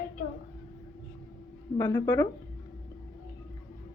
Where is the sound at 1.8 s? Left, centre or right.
Centre.